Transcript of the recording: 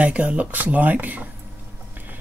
Mega looks like.